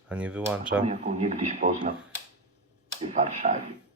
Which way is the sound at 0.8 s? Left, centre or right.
Right.